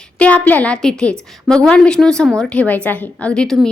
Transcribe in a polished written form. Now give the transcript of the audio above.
ते आपल्याला तिथेच भगवान विष्णूसमोर ठेवायचं आहे. अगदी तुम्ही.